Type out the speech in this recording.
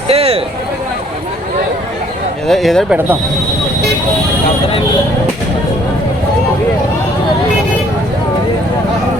ఏదో పెడతాం.